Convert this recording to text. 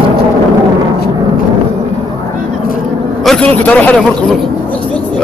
اركض اركض، أروح عليهم، اركض اركض.